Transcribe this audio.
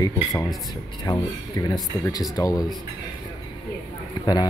People, someone's giving us the richest dollars. But